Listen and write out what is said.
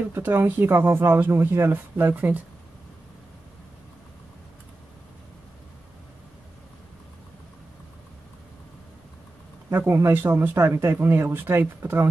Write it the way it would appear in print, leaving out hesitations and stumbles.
Patroontje. Je kan gewoon van alles doen wat je zelf leuk vindt. Daar komt meestal mijn striping tape neer op een streeppatroontje.